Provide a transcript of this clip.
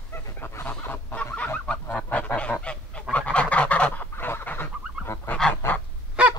(no speech)